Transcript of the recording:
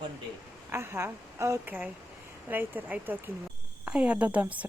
One day. Aha, okej. Later I talk in. A ja dodam sobie.